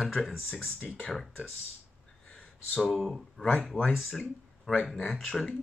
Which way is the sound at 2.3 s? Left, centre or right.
Left.